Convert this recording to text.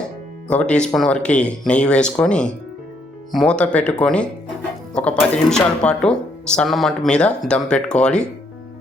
1 tea spoon వరకు నెయ్యి వేసుకొని మూత పెట్టుకొని ఒక 10 నిమిషాల పాటు సన్న మంట మీద దమ్ పెట్టుకోవాలి.